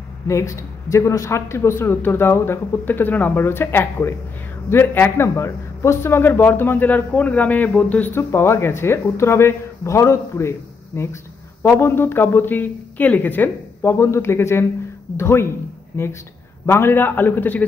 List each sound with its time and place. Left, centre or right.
0.3 s speech: left; by 8.1 s centre
8.1 s speech: left